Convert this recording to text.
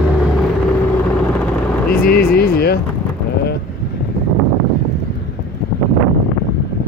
Easy, easy, easy, yeah? Yeah.